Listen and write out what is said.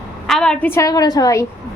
আবার পিছনে করো সবাই।